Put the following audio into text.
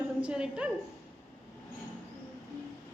तुमचे रिटर्न.